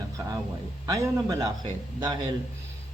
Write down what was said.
Kaaway. Ayaw ng balakid dahil